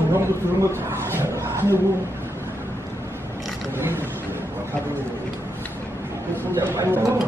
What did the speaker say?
형도 그런 거 다 내고. 진짜.